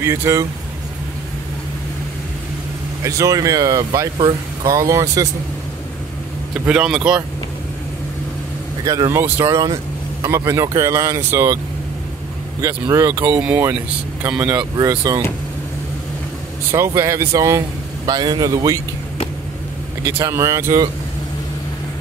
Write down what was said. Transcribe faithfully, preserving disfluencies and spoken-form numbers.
YouTube. I just ordered me a Viper car alarm system to put on the car. I got the remote start on it. I'm up in North Carolina, so we got some real cold mornings coming up real soon. So hopefully I have this on by the end of the week. I get time around to it.